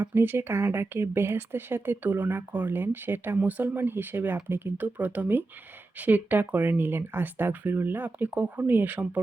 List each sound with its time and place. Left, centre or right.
0.0 s speech: right